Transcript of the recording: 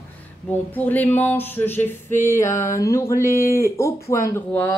Bon, pour les manches, j'ai fait un ourlet au point droit.